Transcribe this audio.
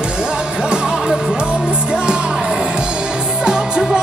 I come from the sky.